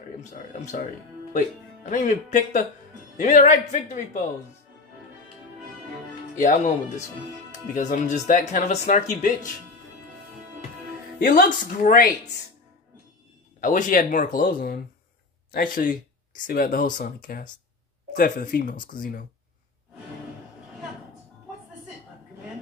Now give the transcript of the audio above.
I'm sorry. I'm sorry. Wait, I didn't even pick the... Give me the right victory pose. Yeah, I'm going with this one. Because I'm just that kind of a snarky bitch. He looks great! I wish he had more clothes on. Actually, see about the whole Sonic cast. Except for the females, because, you know. Knuckles, what's the sit-rep, Commander?